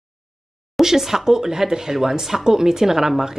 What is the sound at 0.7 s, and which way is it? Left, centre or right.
Speech, centre.